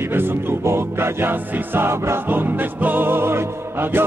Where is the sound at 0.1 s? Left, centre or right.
Right.